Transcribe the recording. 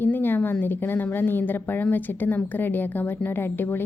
ഇന്ന് ഞാൻ വന്നിരിക്കുന്നത് നമ്മുടെ നേന്ത്രപ്പഴം വെച്ചിട്ട് നമുക്ക് റെഡിയാക്കാൻ പറ്റുന്ന ഒരു അടിപൊളി